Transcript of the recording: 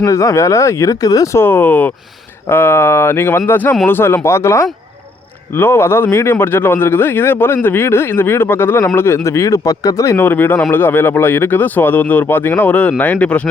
தான் வேலை இருக்குது. ஸோ நீங்கள் வந்தாச்சுன்னா முழுசாக எல்லாம் பார்க்கலாம். லோ, அதாவது மீடியம் பட்ஜெட்டில் வந்திருக்குது. இதே போல் இந்த வீடு பக்கத்தில் நம்மளுக்கு, இந்த வீடு பக்கத்தில் இன்னொரு வீடும் நம்மளுக்கு அவைலபிளாக இருக்குது. ஸோ அது வந்து ஒரு பார்த்தீங்கன்னா ஒரு 90%